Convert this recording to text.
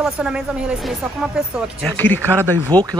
Relacionamentos eu me relacionei só com uma pessoa que tinha É aquele cara da Evoque.